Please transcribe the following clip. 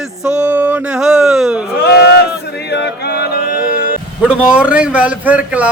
سو نہال۔ ست سری اکال۔ Good morning welfare club.